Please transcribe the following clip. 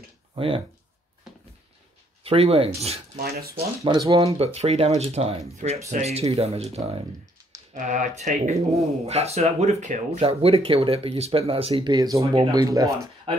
Oh, yeah. 3 wounds. -1. -1, but 3 damage a time. 3 up save. 2 damage a time. I take... Ooh, so that would have killed. That would have killed it, but you spent that CP. It's on 1 wound left.